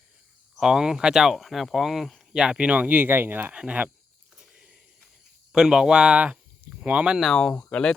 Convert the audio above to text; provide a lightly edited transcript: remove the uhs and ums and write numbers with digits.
ของข้าเจ้านะครับของญาติพี่น้องอยู่ใกล้นี่แหละนะครับ เพิ่นบอกว่าหัวมันเน่าก็เลย